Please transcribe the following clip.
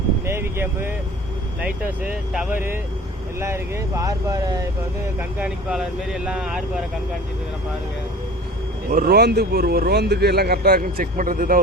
Navy camp, light house, tower எல்லாம் இருக்குது. இப்போ ஹார்பரை இப்போ வந்து கண்காணிப்பாளர் மாரி எல்லாம் ஹார்பரை கண்காணிச்சிட்டு இருக்கிறேன் பாருங்கள். ஒரு ரோந்துக்கு எல்லாம் கரெக்டாக இருக்குன்னு செக் பண்ணுறதுக்கு தான்.